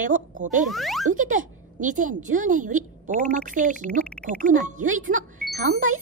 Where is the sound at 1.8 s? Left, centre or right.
Right.